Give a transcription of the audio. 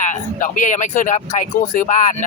ดอกเบี้ยยังไม่ขึ้นนะครับ ใครกู้ซื้อบ้าน